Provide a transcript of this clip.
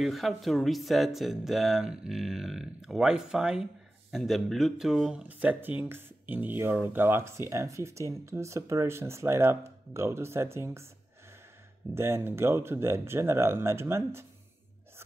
You have to reset the Wi-Fi and the Bluetooth settings in your Galaxy M15. To this operation, slide up, go to settings, then go to the general management,